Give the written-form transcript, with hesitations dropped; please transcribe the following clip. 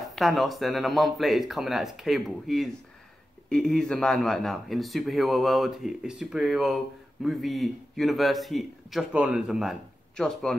Thanos, and then a month later he's coming out as Cable. He's the man right now in the superhero world, his superhero movie universe. Josh Brolin is a man. Josh Brolin.